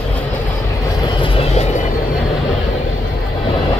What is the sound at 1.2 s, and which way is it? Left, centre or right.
Vehicle, left.